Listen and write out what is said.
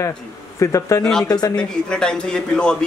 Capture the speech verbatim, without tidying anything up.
है, फिर दबता नहीं है, निकलता नहीं है। इतने टाइम से ये पिलो अभी।